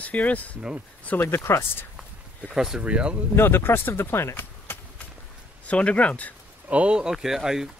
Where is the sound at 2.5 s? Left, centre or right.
Centre.